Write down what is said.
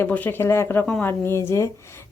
বসে খেলে একরকম, আর নিয়ে যেয়ে।